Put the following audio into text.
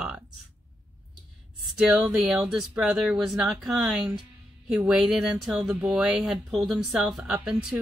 Still, the eldest brother was not kind. He waited until the boy had pulled himself up into